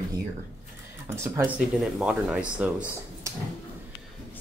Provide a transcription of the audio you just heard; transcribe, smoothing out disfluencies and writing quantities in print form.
Year. I'm surprised they didn't modernize those.